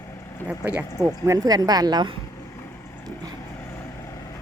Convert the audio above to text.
เราก็อยากปลูกเหมือนเพื่อนบ้านเรา